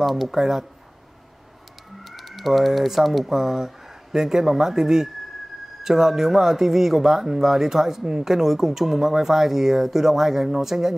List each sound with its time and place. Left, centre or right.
0.0 s speech: centre
2.0 s speech: centre